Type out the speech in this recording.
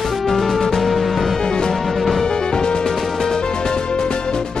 (no speech)